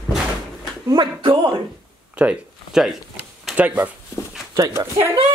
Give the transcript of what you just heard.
Oh my god! Jake, Jake, Jake, bruv. Jake, bruv.